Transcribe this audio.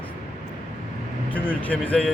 Tüm ülkemize.